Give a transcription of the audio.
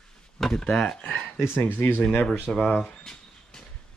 Look at that. These things usually never survive.